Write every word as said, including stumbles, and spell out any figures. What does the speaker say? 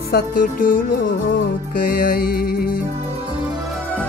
සතුටු ලෝකයයි.